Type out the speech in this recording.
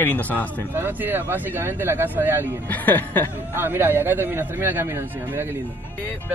Qué lindo San Austin. San Austin era básicamente la casa de alguien. Ah, mirá, y acá termina el camino encima, mirá qué lindo.